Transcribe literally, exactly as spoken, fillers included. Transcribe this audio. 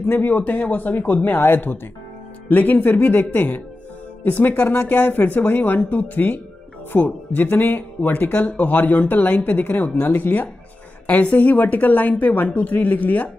जितने भी होते हैं वो सभी खुद में आयत होते हैं, लेकिन फिर भी देखते हैं इसमें करना क्या है। फिर से वही one two three four, जितने vertical horizontal line पे दिख रहे हैं उतना लिख लिया, ऐसे ही वर्टिकल लाइन पे one two three लिख लिया।